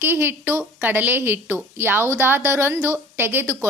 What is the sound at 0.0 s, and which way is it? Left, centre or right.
A woman's voice, right.